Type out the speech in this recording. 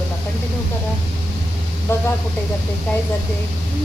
Continue करा, बघा कुठे जाते, काय जाते.